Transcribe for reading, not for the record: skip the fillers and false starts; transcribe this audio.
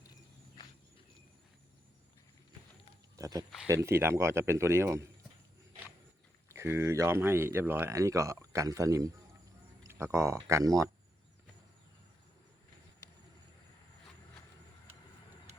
แต่จะเป็นสีดำก็จะเป็นตัวนี้ครับผม คือย้อมให้เรียบร้อย อันนี้ก็กันสนิม แล้วก็กันมอด